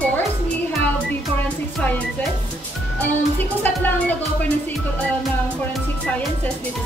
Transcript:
Course, we have the Forensic Sciences. Si COSET lang nag-offer ng Forensic Sciences dito.